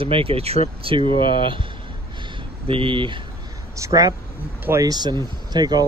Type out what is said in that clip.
To make a trip to the scrap place and take all